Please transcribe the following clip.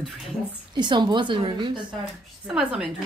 E são boas as reviews? São mais ou menos.